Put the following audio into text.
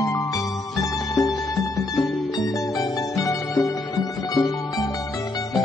(no speech)